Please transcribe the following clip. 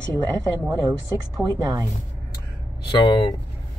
To FM 106.9. So.